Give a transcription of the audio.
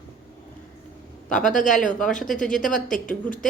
পাপা তো গেল, বাবার সাথে তো যেতে পারতে একটু ঘুরতে।